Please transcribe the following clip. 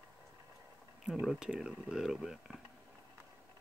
I'll rotate it a little bit.